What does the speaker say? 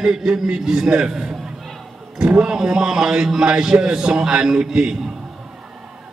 2019, trois moments majeurs sont à noter.